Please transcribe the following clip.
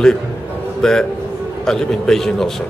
Live there. I live in Beijing also.